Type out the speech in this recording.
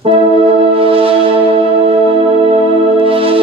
(no speech)